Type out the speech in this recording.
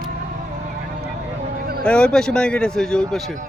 এই ওই পাশে মার্কেট আছে, ওই যে ওই পাশে।